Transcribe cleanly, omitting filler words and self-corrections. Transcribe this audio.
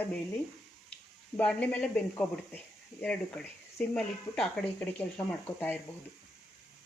ಬೇಯಲಿ, ಬಾಣಲೆ ಮೇಲೆ ಬೆಂದ್ಕೊಬಿಡುತ್ತೆ ಎರಡು ಕಡೆ. ಸಿಮ್ಮಲ್ಲಿ ಇಟ್ಬಿಟ್ಟು ಆ ಕಡೆ ಈ ಕಡೆ ಕೆಲಸ ಮಾಡ್ಕೋತಾ ಇರ್ಬೋದು.